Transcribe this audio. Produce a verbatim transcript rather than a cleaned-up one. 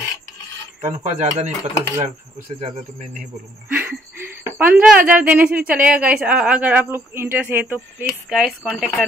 तनख्वाह ज़्यादा नहीं, पचास हज़ार, उससे ज़्यादा तो मैं नहीं बोलूँगा। पंद्रह हज़ार देने से भी चलेगा गाइस। अगर आप लोग इंटरेस्ट है तो please guys contact कर।